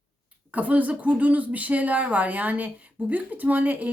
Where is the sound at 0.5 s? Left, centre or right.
Right.